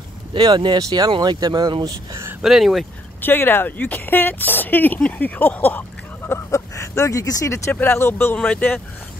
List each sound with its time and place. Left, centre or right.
0.4 s speech: right
2.4 s speech: centre
3.2 s speech: left
6.7 s speech: left
7.7 s speech: left
8.4 s speech: left